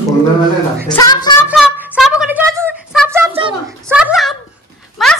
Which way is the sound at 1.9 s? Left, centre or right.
Centre.